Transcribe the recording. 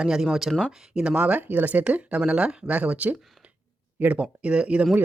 தண்ணி அதிகமாக வச்சிடணும். இந்த மாவை இதில் சேர்த்து நம்ம நல்லா வேக வச்சு எடுப்போம். இதை மூடி.